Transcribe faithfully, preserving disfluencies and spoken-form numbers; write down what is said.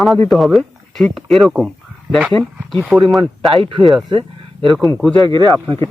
টানা দিতে হবে ঠিক এরকম। দেখেন কি পরিমাণ টাইট হয়ে আছে, এরকম গুজা গেড়ে আপনাকে।